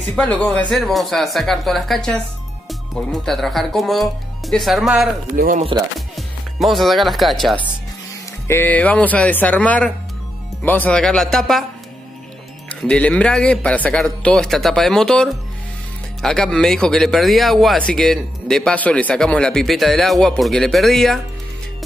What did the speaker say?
Principal, lo que vamos a hacer, vamos a sacar todas las cachas, porque me gusta trabajar cómodo, desarmar, les voy a mostrar. Vamos a sacar las cachas. Vamos a desarmar, vamos a sacar la tapa del embrague para sacar toda esta tapa de motor. Acá me dijo que le perdí agua, así que de paso le sacamos la pipeta del agua porque le perdía.